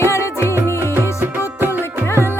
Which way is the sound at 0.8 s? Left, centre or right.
Right.